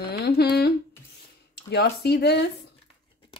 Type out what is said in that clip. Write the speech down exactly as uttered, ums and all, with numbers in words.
Mm-hmm. Y'all see this?